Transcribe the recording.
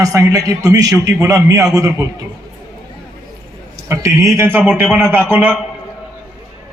सांगितलं की तुम्ही शेवटी बोला, मी अगोदर बोलतो. पण त्यांनीही त्यांचा मोठेपणा दाखवला.